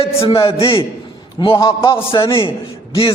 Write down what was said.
Etmedi. Muhakkak seni.